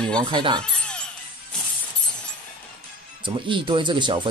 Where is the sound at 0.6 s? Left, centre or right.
Centre.